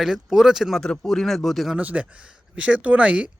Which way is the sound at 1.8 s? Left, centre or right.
Right.